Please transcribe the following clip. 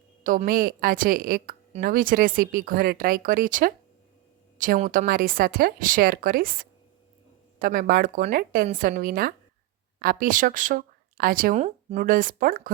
તો મેં આજે એક નવી જ રેસીપી ઘરે ટ્રાય કરી છે, જે હું તમારી સાથે શેર કરીશ. તમે બાળકોને ટેન્શન વિના આપી શકશો. આજે હું નૂડલ્સ પણ.